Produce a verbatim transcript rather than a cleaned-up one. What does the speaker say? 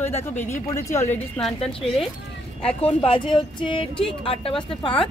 দেখো বেরিয়ে পড়েছি অলরেডি স্নান টান সেরে। এখন বাজে হচ্ছে ঠিক আটটা বাজতে পাঁচ।